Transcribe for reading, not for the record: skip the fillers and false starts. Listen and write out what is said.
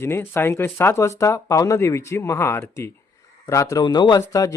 सायंकाळी 7 वाजता पावनादेवीची महाआरती, रात्र 9 वाजता.